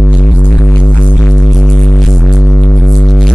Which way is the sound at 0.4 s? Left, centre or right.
Left.